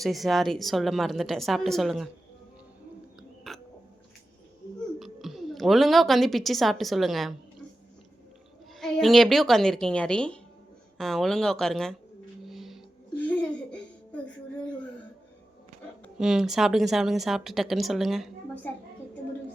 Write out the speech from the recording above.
சரி, சாரி, சொல்ல மறந்துட்டேன். சாப்பிட்டு சொல்லுங்கள். ஒழுங்காக உட்காந்து பிச்சு சாப்பிட்டு சொல்லுங்கள். நீங்கள் எப்படி உட்காந்துருக்கீங்க ஹரி? ஆ, ஒழுங்காக உட்காருங்க. ம், சாப்பிடுங்க சாப்பிடுங்க. சாப்பிட்டு டக்குன்னு சொல்லுங்கள்.